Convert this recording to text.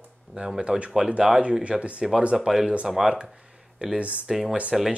né, um metal de qualidade. Eu já testei vários aparelhos dessa marca, eles têm um excelente